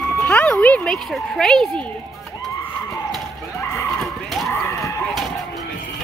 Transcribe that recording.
Halloween makes her crazy.